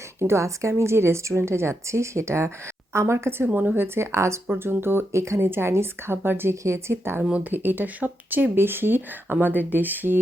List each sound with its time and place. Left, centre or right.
0.2 s speech: right
3.9 s speech: right
4.4 s speech: right
5.5 s speech: right
6.6 s speech: right